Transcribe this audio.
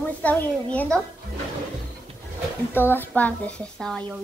Estaba lloviendo? En todas partes estaba lloviendo.